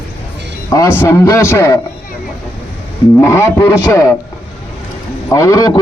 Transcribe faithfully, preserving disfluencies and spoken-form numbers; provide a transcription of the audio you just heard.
ಆ ಸಂದೇಶ ಮಹಾಪುರುಷ ಅವರು.